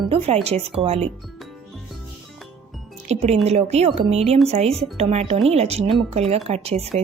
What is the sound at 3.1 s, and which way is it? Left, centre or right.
Speech, right.